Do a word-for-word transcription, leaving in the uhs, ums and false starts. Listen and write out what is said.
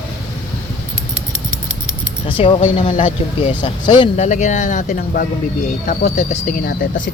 Kasi okay naman lahat yung pyesa. So yun, lalagyan na natin ng bagong B B A. Tapos tetestingin natin. Tapos